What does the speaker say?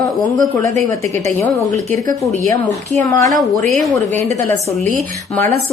உங்க குலதெய்வத்துக்கிட்டையும் உங்களுக்கு இருக்கக்கூடிய முக்கியமான ஒரே ஒரு வேண்டுதலை சொல்லி மனசு.